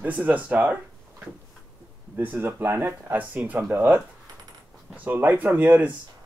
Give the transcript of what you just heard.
This is a star. This is a planet as seen from the Earth. So light from here is